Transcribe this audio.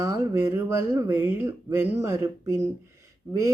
வெருவல் வெழில் வெண்மருப்பின்.